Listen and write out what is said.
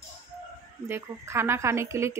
देखो खाना खाने के लिए।